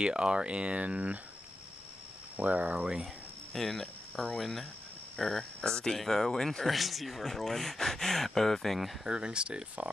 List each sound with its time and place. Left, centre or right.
0.0 s speech: right
2.3 s speech: right
3.5 s speech: centre
4.4 s speech: centre
9.0 s speech: right